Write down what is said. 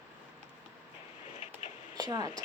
Чат.